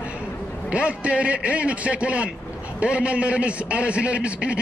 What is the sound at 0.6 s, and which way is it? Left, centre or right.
A man's voice, right.